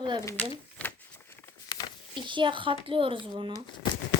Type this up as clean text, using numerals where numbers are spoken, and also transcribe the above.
Bulabildim. İkiye katlıyoruz bunu.